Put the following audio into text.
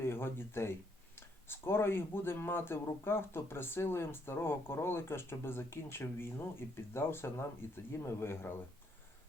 Його дітей. Скоро їх будем мати в руках, то присилуєм старого Королика, щоби закінчив війну і піддався нам, і тоді ми виграли.